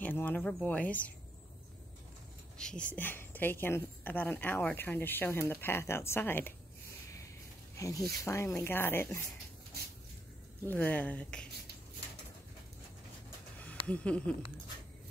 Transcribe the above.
And one of her boys. She's taken about an hour trying to show him the path outside. And he's finally got it. Look.